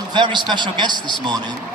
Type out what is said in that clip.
Very special guests this morning.